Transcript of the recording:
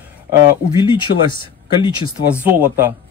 Увеличилось количество золота.